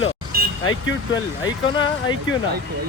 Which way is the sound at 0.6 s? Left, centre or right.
Left.